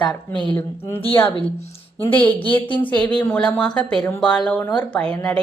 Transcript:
மேலும் இந்தியாவில் இந்த யக்ஞத்தின் சேவை மூலமாக பெரும்பாலானோர் பயனடை.